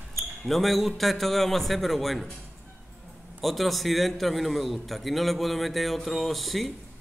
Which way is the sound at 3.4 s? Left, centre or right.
Centre.